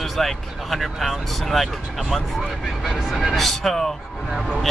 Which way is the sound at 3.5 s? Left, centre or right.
Centre.